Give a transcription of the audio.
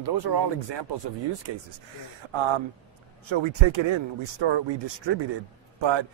Those are all examples of use cases. So we take it in, we store it, we distribute it, but